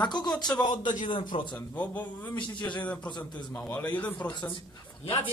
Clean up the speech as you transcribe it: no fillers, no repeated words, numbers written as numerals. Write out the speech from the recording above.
Na kogo trzeba oddać 1%? Bo wy myślicie, że 1% to jest mało, ale 1%. Ja.